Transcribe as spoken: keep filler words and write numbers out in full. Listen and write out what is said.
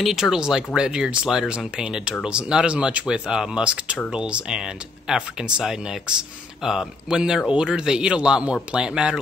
Many turtles like red-eared sliders and painted turtles, not as much with uh, musk turtles and African sidenecks. Um, when they're older, they eat a lot more plant matter.